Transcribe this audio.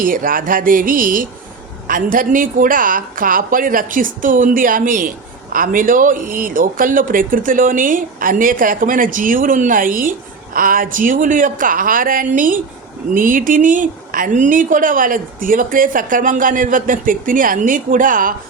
రాధాదేవి అందరినీ కూడా కాపాడి రక్షిస్తూ ఉంది. ఆమెలో ఈ లోకంలో ప్రకృతిలోని అనేక రకమైన జీవులు ఉన్నాయి. ఆ జీవుల యొక్క ఆహారాన్ని, నీటిని అన్నీ కూడా వాళ్ళ జీవక్రియ సక్రమంగా నిర్వర్తించిన శక్తిని అన్నీ కూడా.